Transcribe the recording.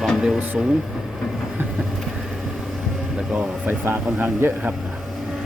ความเร็วสูง แล้วก็ไฟฟ้าค่อนข้างเยอะครับ